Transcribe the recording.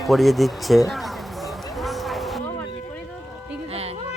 পরিয়ে দিচ্ছে।